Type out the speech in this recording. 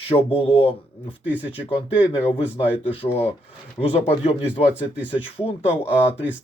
Що було в тисячі контейнерів. Ви знаєте, що грузоподйомність 20 тисяч фунтів, а 300